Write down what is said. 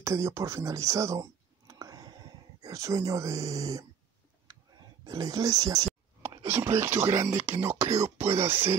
Dio por finalizado el sueño de la iglesia. Es un proyecto grande que no creo pueda ser.